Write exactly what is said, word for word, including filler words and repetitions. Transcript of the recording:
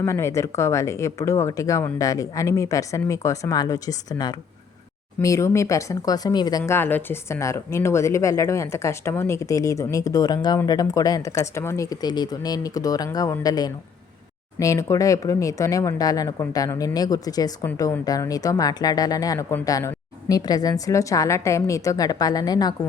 మనం ఎదుర్కోవాలి, ఎప్పుడూ ఒకటిగా ఉండాలి అని మీ పర్సన్ మీకోసం ఆలోచిస్తున్నారు. మీరు మీ పర్సన్ కోసం ఈ విధంగా ఆలోచిస్తున్నారు. నిన్ను వదిలి వెళ్ళడం ఎంత కష్టమో నీకు తెలియదు. నీకు దూరంగా ఉండడం కూడా ఎంత కష్టమో నీకు తెలియదు. నేను నీకు దూరంగా ఉండలేను. నేను కూడా ఎప్పుడూ నీతోనే ఉండాలనుకుంటాను. నిన్నే గుర్తు చేసుకుంటూ ఉంటాను. నీతో మాట్లాడాలనే అనుకుంటాను. నీ ప్రజెన్స్లో చాలా టైం నీతో గడపాలనే నాకు.